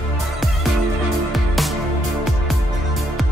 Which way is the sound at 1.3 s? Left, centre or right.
Centre.